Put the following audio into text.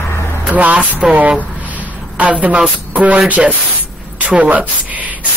Glass bowl of the most gorgeous tulips.